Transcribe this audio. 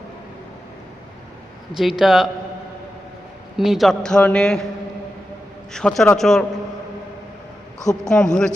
যেটা নিজ অর্থায়নে সচরাচর খুব কম হয়েছে।